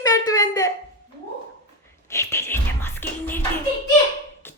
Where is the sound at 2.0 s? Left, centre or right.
Centre.